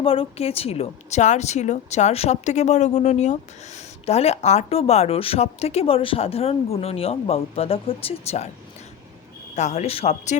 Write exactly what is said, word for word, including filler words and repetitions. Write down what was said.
বড় কে ছিল? চার ছিল। চার সব থেকে বড় গুণনীয়ক। তাহলে আট ও বারোর সব থেকে বড় সাধারণ গুণনীয়ক বা উৎপাদক হচ্ছে চার। তাহলে সবচেয়ে।